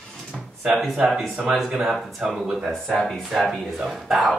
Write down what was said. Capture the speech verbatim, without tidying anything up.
Sappy sappy, somebody's gonna have to tell me what that sappy sappy is about.